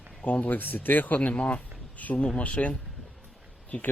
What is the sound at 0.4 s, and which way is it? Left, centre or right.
Speech, left.